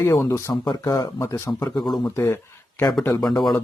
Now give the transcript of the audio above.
ಒಂದು ಸಂಪರ್ಕ ಮತ್ತೆ ಸಂಪರ್ಕಗಳು ಮತ್ತೆ ಕ್ಯಾಪಿಟಲ್ ಬಂಡವಾಳದ.